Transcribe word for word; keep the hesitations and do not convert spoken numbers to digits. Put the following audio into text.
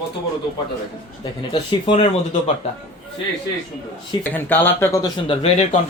কত বড় দোপাট্টা দেখেন। দেখেন, এটা শিফনের মধ্যে দোপাট্টা। সেই সেই সুন্দর। দেখেন কালারটা কত সুন্দর, রেডের।